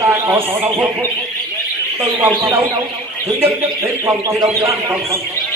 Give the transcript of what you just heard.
Ta có 6 phút từ vòng thi đấu thứ nhất đến vòng thi đấu thứ 5. Vòng.